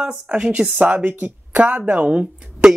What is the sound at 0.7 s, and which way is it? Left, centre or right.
Speech, right.